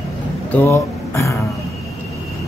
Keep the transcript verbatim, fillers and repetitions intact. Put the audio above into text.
তো।